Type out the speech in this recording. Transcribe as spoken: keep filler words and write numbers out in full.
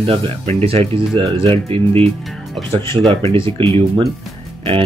The appendicitis is a result in the obstruction of the appendiceal lumen and.